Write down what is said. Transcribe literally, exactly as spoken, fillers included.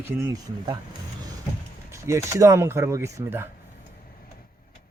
기능이 있습니다. 예, 시동 한번 걸어 보겠습니다.